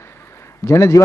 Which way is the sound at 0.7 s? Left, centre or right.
Left.